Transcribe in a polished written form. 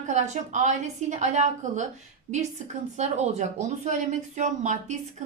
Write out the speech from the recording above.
Arkadaşlarım ailesiyle alakalı bir sıkıntılar olacak. Onu söylemek istiyorum. Maddi sıkıntı.